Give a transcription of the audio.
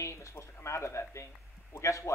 Is supposed to come out of that thing. Well, guess what?